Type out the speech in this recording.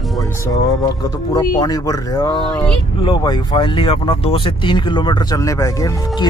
भाई साहब आगे तो पूरा पानी भर रहा। लो भाई फाइनली अपना 2 से 3 किलोमीटर चलने पे गए।